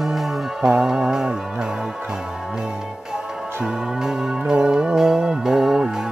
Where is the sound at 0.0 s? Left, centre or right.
Centre.